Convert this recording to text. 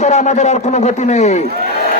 আমাদের আর কোনো গতি নেই।